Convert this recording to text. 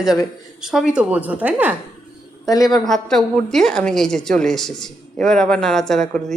যাবে, সবই তো বোঝো তাই না? তাহলে এবার ভাতটা উপর দিয়ে আমি এই যে চলে এসেছি। এবার আবার নাড়াচাড়া করে দিচ্ছি।